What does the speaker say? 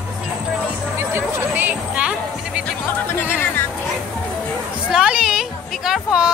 Video mo siya, te. Ha? Binibidyo mo? Slowly. Be careful.